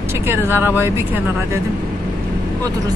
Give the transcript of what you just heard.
Çekeriz arabayı bir kenara dedim. Otururuz.